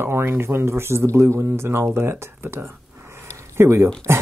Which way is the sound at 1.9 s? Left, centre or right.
Right.